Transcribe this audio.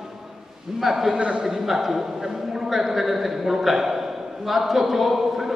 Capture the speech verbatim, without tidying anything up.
Matio ngara kedi matio mulukai ko kedi mulukai. Wa toto.